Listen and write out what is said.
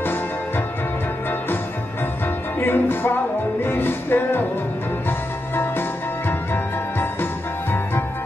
You follow me still.